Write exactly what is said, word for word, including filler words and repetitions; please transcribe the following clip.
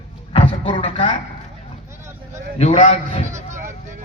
असं करू नका युवराज.